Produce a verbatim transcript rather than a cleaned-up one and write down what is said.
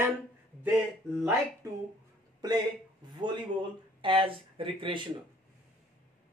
Then they like to play volleyball as recreational.